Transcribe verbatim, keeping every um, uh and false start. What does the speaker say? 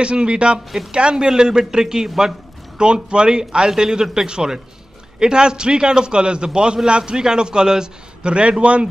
Vita, it can be a little bit tricky, but don't worry, I'll tell you the tricks for it. It has three kind of colors. The boss will have three kind of colors: the red one,